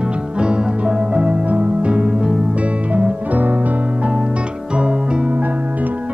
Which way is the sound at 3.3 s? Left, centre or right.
Right.